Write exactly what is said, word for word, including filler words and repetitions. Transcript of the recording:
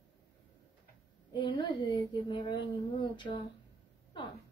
Eh, no es de que me regañen mucho. No.